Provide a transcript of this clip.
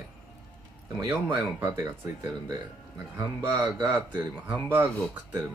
でも4枚もパテがついてるんで、なんかハンバーガーっていうよりもハンバーグを食ってる。